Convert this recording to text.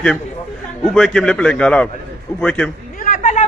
Vous pouvez les Ngala. Vous pouvez.